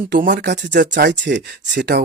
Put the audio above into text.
তোমার কাছে যা চাইছে সেটাও।